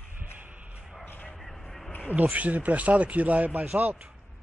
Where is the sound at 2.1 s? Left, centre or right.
Right.